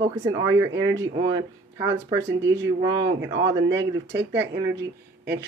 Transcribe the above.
Focusing all your energy on how this person did you wrong and all the negative. Take that energy and